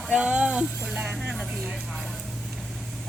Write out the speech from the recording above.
เออ คนละ5 นาที